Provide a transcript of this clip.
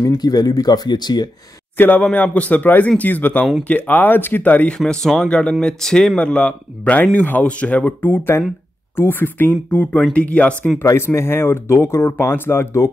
ज़मीन की वैल्यू भी काफ़ी अच्छी है। इसके अलावा मैं आपको सरप्राइजिंग चीज़ बताऊं कि आज की तारीख में स्वां गार्डन में 6 मरला brand new house जो है वो 210, 215, 220 की आस्किंग प्राइस में है और 2 करोड़ 5 लाख, 2।